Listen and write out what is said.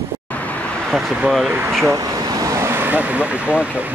Had to buy a little chop. I had to lock my bike up.